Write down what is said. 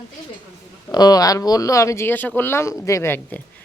ও আর বললো, আমি জিজ্ঞাসা করলাম, দে ব্যাগ দে।